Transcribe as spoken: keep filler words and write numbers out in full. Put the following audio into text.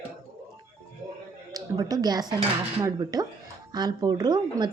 ಬಿಟ್ಟು ಗ್ಯಾಸನ್ನು ಆಫ್ ಮಾಡಿಬಿಟ್ಟು ಹಾಲು ಪೌಡ್ರು ಮತ್ತು.